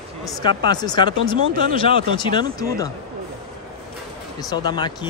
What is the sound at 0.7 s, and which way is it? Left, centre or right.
Speech, centre.